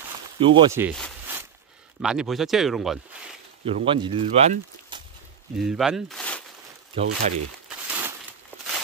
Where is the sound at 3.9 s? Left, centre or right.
Centre.